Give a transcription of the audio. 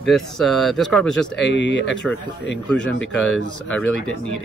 This card was just a extra inclusion because I really didn't need